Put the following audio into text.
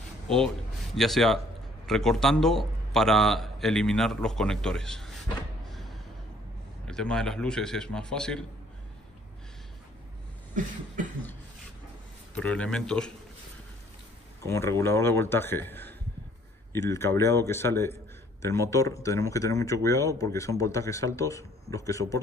O ya sea recortando para eliminar los conectores. El tema de las luces es más fácil, pero elementos como el regulador de voltaje y el cableado que sale del motor tenemos que tener mucho cuidado porque son voltajes altos los que soportan.